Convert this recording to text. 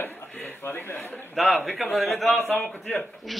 Това ли гледаш? Да, викам да не ми дава само кутия.